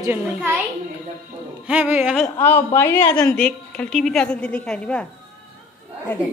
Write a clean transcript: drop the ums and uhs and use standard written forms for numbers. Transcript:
জন্যই। হ্যাঁ, বাইরে আজান দেখ, খালি টিভিতে আজান দিলে খাই নিবা।